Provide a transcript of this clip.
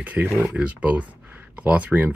The cable is both cloth reinforced.